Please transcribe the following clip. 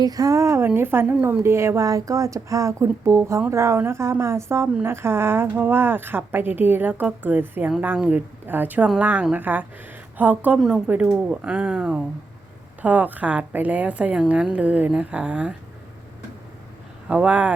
ค่ะวันนี้ฟันน้ำนม DIY ก็จะพาคุณปู่ของเรานะคะมาซ่อมนะคะ เพราะว่าขับไปดีๆ แล้วก็เกิดเสียงดังอยู่ช่วงล่างนะคะ พอก้มลงไปดูอ้าว ท่อขาดไปแล้วซะอย่างนั้นเลยนะคะ เพราะว่า